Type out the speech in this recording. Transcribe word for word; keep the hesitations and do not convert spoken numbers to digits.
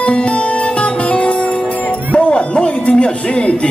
Boa noite, minha gente!